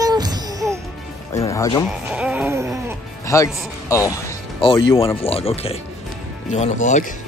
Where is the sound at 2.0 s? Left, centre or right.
Centre.